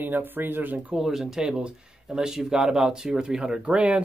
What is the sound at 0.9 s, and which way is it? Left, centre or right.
Speech, centre.